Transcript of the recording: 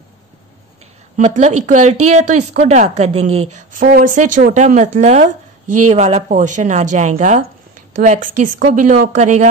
मतलब इक्वलिटी है तो इसको डार्क कर देंगे। 4 से छोटा मतलब ये वाला पोर्शन आ जाएगा, तो x किसको बिलोंग करेगा?